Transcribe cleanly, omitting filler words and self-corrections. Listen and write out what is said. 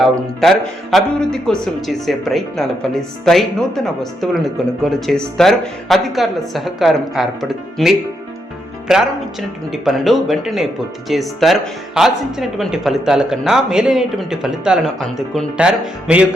ఉంటారు. అభివృద్ధి కోసం చేసే ప్రయత్నాలు ఫలిస్తాయి. నూతన వస్తువులను కొనుగోలు చేస్తారు. అధికారుల సహకారం ఏర్పడుతుంది. ప్రారంభించినటువంటి పనులు వెంటనే పూర్తి చేస్తారు. ఆశించినటువంటి ఫలితాల కన్నా మేలైనటువంటి ఫలితాలను అందుకుంటారు. మీ యొక్క